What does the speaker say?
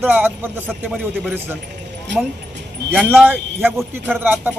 आजपर्यंत सत्तेमध्ये होते बरेच जण. मग यांना ह्या गोष्टी खरं तर आता.